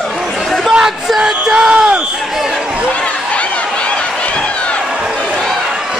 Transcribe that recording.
Come on, Santos!